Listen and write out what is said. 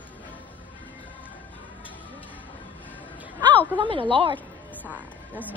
Oh, because I'm in a large size. That's